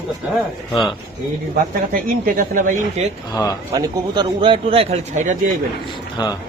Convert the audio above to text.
হ্যাঁ। হ্যাঁ। এই বাচ্চা কাচ্চা ইনটেক আছে না ভাই, ইনটেক। হ্যাঁ। মানে কবুতর উড়ায় টুড়ায় খালি ছাইরা দিয়ে দিবেন। হ্যাঁ।